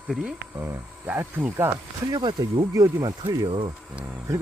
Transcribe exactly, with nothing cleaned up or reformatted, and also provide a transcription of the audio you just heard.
들이 어. 얇으니까 털려봤자 여기 어디만 털려. 음.